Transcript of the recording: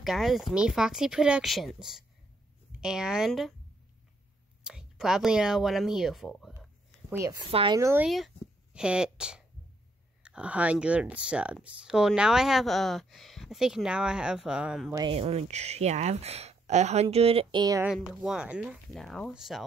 Guys, it's me, Foxxy Productions, and you probably know what I'm here for. We have finally hit 100 subs. So now I have, I think now I have, wait, let me, yeah, I have 101 now, so.